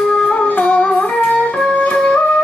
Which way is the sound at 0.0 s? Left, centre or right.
Centre.